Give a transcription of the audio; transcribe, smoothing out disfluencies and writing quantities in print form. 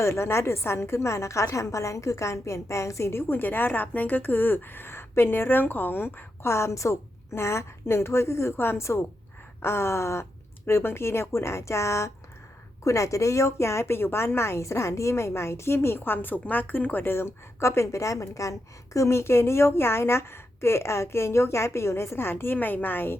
ปิดแล้วนะ The Sun ขึ้นมานะคะ Temperance คือการเปลี่ยนแปลงสิ่งที่คุณจะได้รับนั่นก็คือ เป็นในเรื่องของความสุขนะหนึ่งถ้วยก็คือความสุข หรือบางทีเนี่ยคุณอาจจะได้โยกย้ายไปอยู่บ้านใหม่ สถานที่ใหม่ ๆ ที่มีความสุขมากขึ้นกว่าเดิม ก็เป็นไปได้เหมือนกัน คือมีเกณฑ์ได้โยกย้ายนะเกณฑ์โยกย้ายไปอยู่ในสถานที่ใหม่